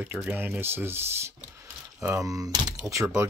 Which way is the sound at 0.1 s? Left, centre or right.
Centre.